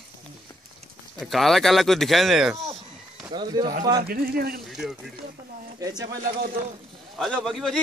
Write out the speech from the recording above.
काला काला कुछ दिखाई नहीं। लगाओ दो। आ जाओ बगी।